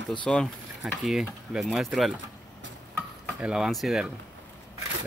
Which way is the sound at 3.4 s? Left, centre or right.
Centre.